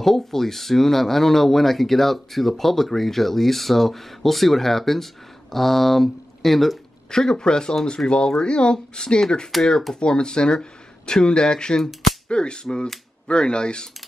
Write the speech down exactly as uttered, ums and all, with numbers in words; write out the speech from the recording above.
Hopefully soon. I, I don't know when I can get out to the public range at least, so we'll see what happens. Um, and the trigger press on this revolver, you know, standard fare Performance Center, tuned action, very smooth, very nice.